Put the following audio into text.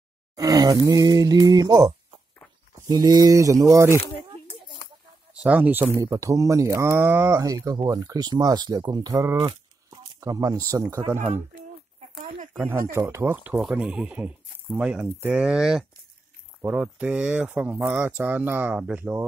Ni li maw ni li January 2023 a ni a, hei ka huan Christmas leh kum thar ka hman san kha kan han tlawh thuak thuak a nih hi. Hei mai an te, parawt te, fanghma, chana, behlawi.